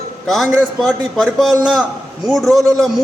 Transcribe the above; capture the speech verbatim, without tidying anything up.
Congress party పరిపాలన మూడు రోజుల్లో.